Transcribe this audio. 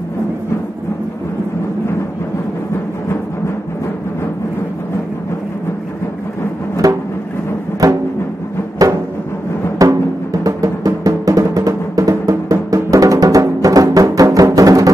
(no speech)